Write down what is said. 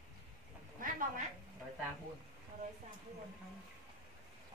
ម៉ានបងម៉ាន 134 134។